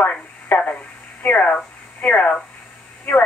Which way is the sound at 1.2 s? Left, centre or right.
Left.